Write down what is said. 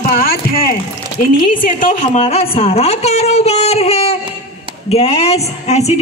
बात है, इन्हीं से तो हमारा सारा कारोबार है। Gas, acid.